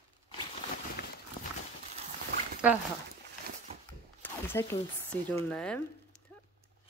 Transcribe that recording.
Ահա։ Տեսեք ինչ սիրուն է։